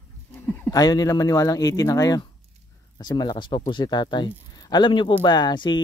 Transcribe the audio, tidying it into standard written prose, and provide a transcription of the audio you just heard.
Ayaw nila maniwalang 80 na kayo. Kasi malakas pa po si tatay. Alam niyo po ba, si